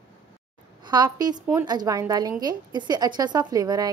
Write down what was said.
Half tea spoon अजवाइन डालेंगे, इससे अच्छा सा फ्लेवर आएगा।